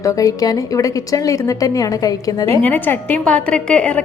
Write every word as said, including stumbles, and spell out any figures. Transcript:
കേട്ടോ കഴിക്കാൻ. ഇവിടെ കിച്ചണിൽ ഇരുന്നിട്ട് തന്നെയാണ് കഴിക്കുന്നത്. ഇങ്ങനെ ചട്ടിയും പാത്രമൊക്കെ.